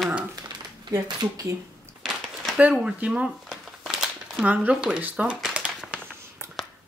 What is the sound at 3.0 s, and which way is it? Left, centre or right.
Speech, centre.